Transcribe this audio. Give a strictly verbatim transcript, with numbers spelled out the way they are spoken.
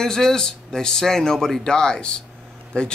News is, they say nobody dies. They